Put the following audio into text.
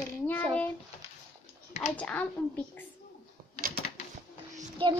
Liniare. Aici am un pix.